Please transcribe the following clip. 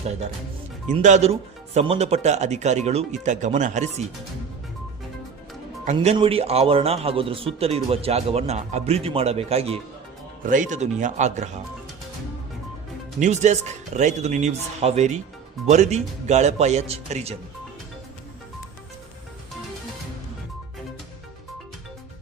ಇದ್ದಾರೆ. ಇಂದಾದರೂ ಸಂಬಂಧಪಟ್ಟ ಅಧಿಕಾರಿಗಳು ಇತ್ತ ಗಮನ ಹರಿಸಿ ಅಂಗನವಾಡಿ ಆವರಣ ಹಾಗೂ ಅದರ ಸುತ್ತಲೂ ಇರುವ ಜಾಗವನ್ನು ಅಭಿವೃದ್ಧಿ ಮಾಡಬೇಕಾಗಿ ರೈತ ಧ್ವನಿಯ ಆಗ್ರಹ. ನ್ಯೂಸ್ ಡೆಸ್ಕ್, ರೈತ ಧ್ವನಿ ನ್ಯೂಸ್, ಹಾವೇರಿ. ವರದಿ ಗಾಳಪ್ಪ ಎಚ್ ಹರಿಜನ್.